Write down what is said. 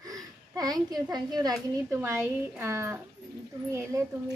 Thank you, thank you Ragini, तुम आई, তুমি এলে, তুমি।